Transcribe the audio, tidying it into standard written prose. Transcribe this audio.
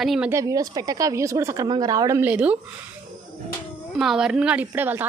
కానీ ఈ మధ్య వీడియోస్ పెట్టక వ్యూస్ కూడా సక్రమంగా రావడం లేదు. మా వరుణ్ గారు ఇప్పుడే వాళ్ళ.